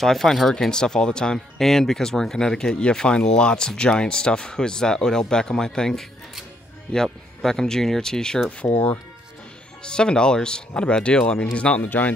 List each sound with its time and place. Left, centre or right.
0.0 s speech: centre
9.8 s speech: centre
11.8 s speech: left